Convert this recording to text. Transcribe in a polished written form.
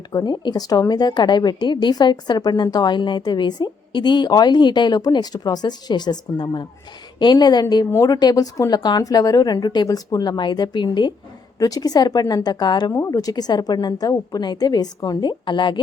పెట్టుకొని ఇక స్టవ్ మీద కడాయి పెట్టి డీప్ ఫ్రైకి సరిపడినంత ఆయిల్ని అయితే వేసి, ఇది ఆయిల్ హీట్ అయ్యేలోపు నెక్స్ట్ ప్రాసెస్ చేసేసుకుందాం మనం. ఏం లేదండి, 3 టేబుల్ స్పూన్ల కార్న్ఫ్లవరు, 2 టేబుల్ స్పూన్ల మైదా పిండి, రుచికి సరిపడినంత కారము, రుచికి సరిపడినంత ఉప్పునైతే వేసుకోండి. అలాగే.